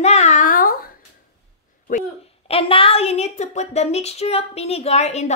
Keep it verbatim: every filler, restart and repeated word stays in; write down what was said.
Now, wait. And now you need to put the mixture of vinegar in the